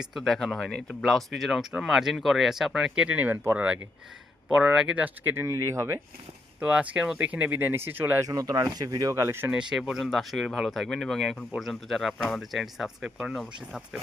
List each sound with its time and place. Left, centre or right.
0.0 s speech: centre
5.0 s speech: right
5.5 s speech: right
6.6 s speech: centre
8.2 s speech: right
9.1 s speech: right
9.5 s speech: centre